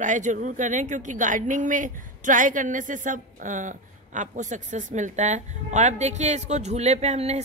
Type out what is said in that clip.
Try ज़रूर करें, क्योंकि गार्डनिंग में ट्राई करने से सब आपको सक्सेस मिलता है। और अब देखिए इसको झूले पे हमने।